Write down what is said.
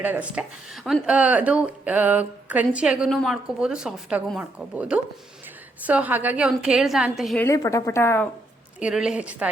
ಬಿಡೋದಷ್ಟೇ. ಒಂದು ಅದು ಕ್ರಂಚಿಯಾಗೂ ಮಾಡ್ಕೋಬೋದು, ಸಾಫ್ಟಾಗೂ ಮಾಡ್ಕೋಬೋದು. ಸೊ ಹಾಗಾಗಿ ಅವ್ನು ಕೇಳ್ದ ಅಂತ ಹೇಳಿ ಪಟ ಪಟ ಈರುಳ್ಳಿ ಹೆಚ್ಚುತ್ತಾ.